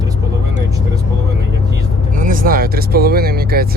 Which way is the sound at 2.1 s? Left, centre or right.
Right.